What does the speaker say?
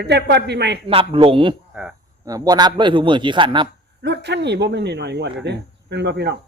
แต่ก่อนปีใหม่ นับหลง เออ บ่นับเลยทุกมื้อขี้คร้านนับ รถคันนี้บ่แม่นน้อยๆ งวดแล้วเด้ แม่นบ่พี่น้อง